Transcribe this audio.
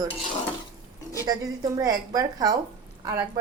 এটা যদি তোমরা একবার খাও আর একবার।